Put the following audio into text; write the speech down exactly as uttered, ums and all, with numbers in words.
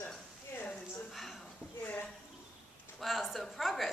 Yeah, it's a, Wow. yeah. Wow, so progress.